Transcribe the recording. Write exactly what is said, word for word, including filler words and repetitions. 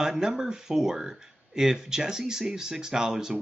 Uh, number four, if Jesse saves six dollars a